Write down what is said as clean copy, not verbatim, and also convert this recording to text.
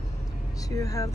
So you have